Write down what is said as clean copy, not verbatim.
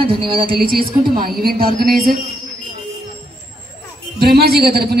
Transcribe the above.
ధన్యవాదాలు తెలియజేసుకుంటూ మా ఈవెంట్ ఆర్గనైజర్ బ్రహ్మాజీ గారి తరపున.